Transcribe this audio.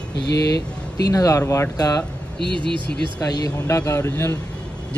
ये 3000 वाट का EZ series का ये होंडा का ओरिजिनल।